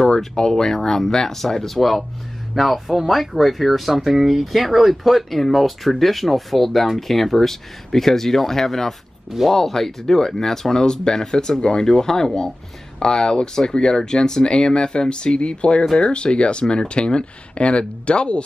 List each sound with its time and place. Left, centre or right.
0.4 s speech: centre; by 18.4 s left